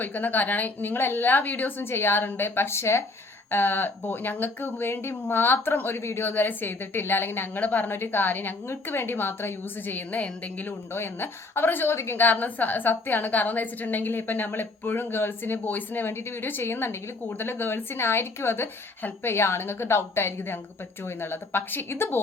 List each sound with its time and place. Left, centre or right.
0.0 s a woman's voice: left
3.5 s a woman's voice: left
6.2 s a woman's voice: left
10.9 s a woman's voice: left